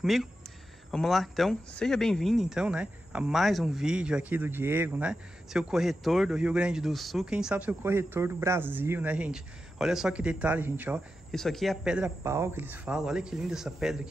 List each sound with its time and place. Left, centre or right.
0.0 s speech: centre